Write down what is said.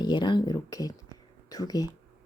얘랑 이렇게 두 개.